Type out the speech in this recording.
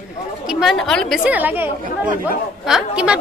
কিমান? অলপ বেছি নালাগে। হা, কিমান?